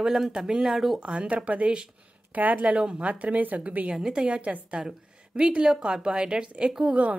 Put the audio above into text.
కేవలం తమిళనాడు, ఆంధ్రప్రదేశ్, కేరళలో మాత్రమే సగ్గుబియ్యాన్ని తయారు చేస్తారు. వీటిలో కార్బోహైడ్రేట్స్ ఎక్కువగా.